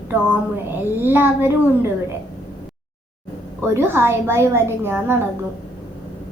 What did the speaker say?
Tom എല്ലാവരും ഉണ്ട് ഇവിടെ. ഒരു ഹായ് ബൈ വരെ ഞാൻ നടന്നു.